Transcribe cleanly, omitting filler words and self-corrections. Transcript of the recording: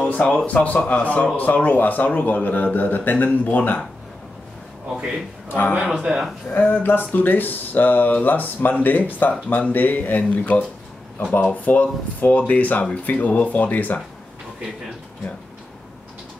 烧肉 got the tendon bone ah. Okay. When was that? Last 2 days, last Monday, start Monday, and we got about 4 days ah. We feed over 4 days ah. Okay, can. Yeah.